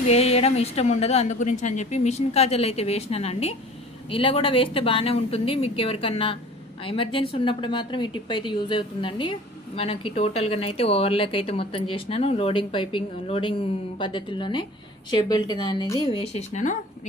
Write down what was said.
వేయడం ఇష్టం ఉండదు, అందు గురించి అని చెప్పి మిషన్ కాజల్ అయితే వేసినానండి. ఇలా కూడా వేస్తే బాగానే ఉంటుంది. మీకు ఎవరికన్నా ఎమర్జెన్సీ ఉన్నప్పుడు మాత్రం ఈ టిప్ అయితే యూజ్ అవుతుందండి. మనకి టోటల్గానైతే ఓవర్లాక్ అయితే మొత్తం చేసినాను. Loading piping loading పద్ధతిలోనే షేప్ బెల్ట్ అనేది వేసేసినాను.